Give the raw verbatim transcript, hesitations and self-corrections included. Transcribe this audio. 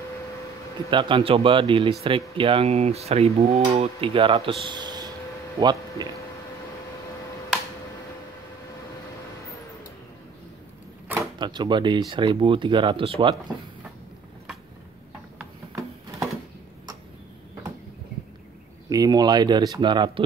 Kita akan coba di listrik yang seribu tiga ratus watt ya. Kita coba di seribu tiga ratus watt. Ini mulai dari sembilan ratus.